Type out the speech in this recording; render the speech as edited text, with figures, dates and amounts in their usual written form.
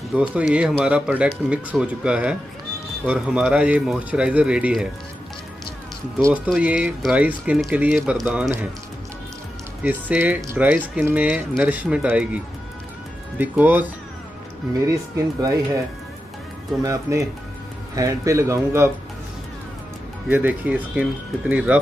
दोस्तों ये हमारा प्रोडक्ट मिक्स हो चुका है और हमारा ये मॉइस्चराइज़र रेडी है। दोस्तों ये ड्राई स्किन के लिए वरदान है। इससे ड्राई स्किन में नरिशमेंट आएगी। Because मेरी स्किन ड्राई है तो मैं अपने हैंड पे लगाऊंगा। ये देखिए स्किन कितनी रफ।